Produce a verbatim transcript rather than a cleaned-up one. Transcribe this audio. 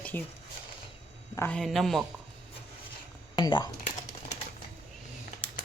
આ હે નમક, કાંદા.